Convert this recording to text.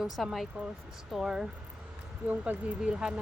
Yung sa Michael's store, yung pagbibilhan.